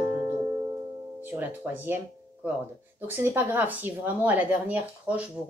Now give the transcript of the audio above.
Le Do sur la troisième corde. Donc ce n'est pas grave si vraiment à la dernière croche vous